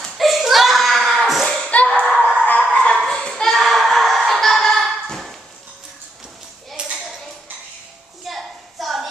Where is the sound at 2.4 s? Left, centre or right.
Left.